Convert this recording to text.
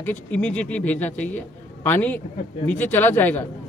Package immediately भेजना चाहिए। पानी नीचे चला जाएगा।